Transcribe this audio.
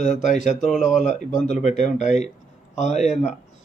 జరుగుతాయి. శత్రువుల వల్ల ఇబ్బందులు పెట్టే ఉంటాయి.